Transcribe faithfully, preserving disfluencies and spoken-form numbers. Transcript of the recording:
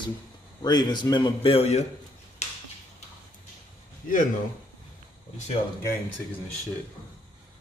Ravens memorabilia. You know. You see all the game tickets and shit.